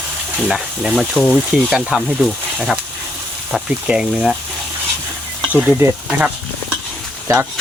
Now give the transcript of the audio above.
นะเดี๋ยวมาโชว์วิธีการทำให้ดูนะครับ ผัดพริกแกงเนื้อ สูตรเด็ดๆนะครับ จาก